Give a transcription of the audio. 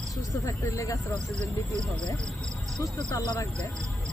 সুস্থ থাকতে হলে গাছের অক্সিজেন দিতেই হবে, সুস্থ তো আল্লাহ রাখবে।